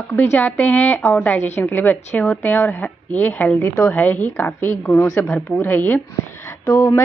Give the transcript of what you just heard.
पक भी जाते हैं और डाइजेशन के लिए भी अच्छे होते हैं और ये हेल्दी तो है ही, काफ़ी गुणों से भरपूर है ये। तो मैं।